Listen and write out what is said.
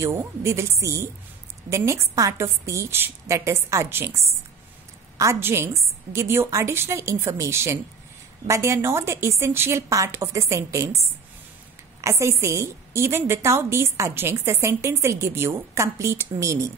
We will see the next part of speech, that is adjuncts. Adjuncts give you additional information, but they are not the essential part of the sentence. As I say, even without these adjuncts, the sentence will give you complete meaning.